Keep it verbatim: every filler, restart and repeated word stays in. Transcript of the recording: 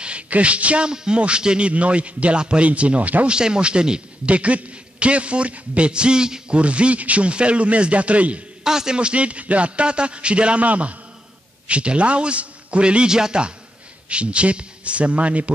Că ce am moștenit noi de la părinții noștri? Auzi ce ai moștenit? Decât chefuri, beții, curvii și un fel lumesc de a trăi. Asta ai moștenit de la tata și de la mama. Și te lauzi cu religia ta. Și începi să manipulezi.